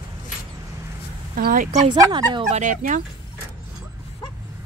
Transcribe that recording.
Đấy, cây rất là đều và đẹp nhá.